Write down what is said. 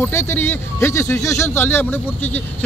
कुठेतरी हे जे सिच्युएशन चालली आहे मणिपूरची जी.